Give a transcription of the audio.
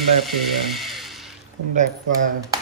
Đẹp thì không đẹp và.